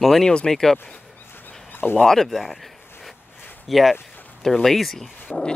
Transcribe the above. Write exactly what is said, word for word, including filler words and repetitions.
Millennials make up a lot of that, yet they're lazy. Did